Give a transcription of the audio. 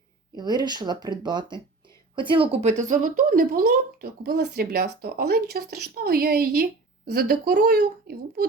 І вирішила придбати. Хотіла купити золоту, не було, то купила сріблясту. Але нічого страшного, я її задекорую і буде.